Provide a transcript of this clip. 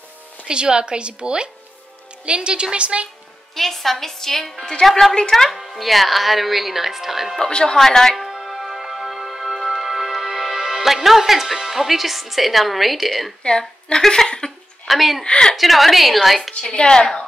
Because you are a crazy boy. Lynn, did you miss me? Yes, I missed you. Did you have a lovely time? Yeah, I had a really nice time. What was your highlight? Like, no offence, but probably just sitting down and reading. Yeah, no offence. I mean, do you know what I mean? Like, yeah.